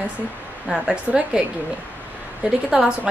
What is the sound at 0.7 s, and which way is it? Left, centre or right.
Speech, centre.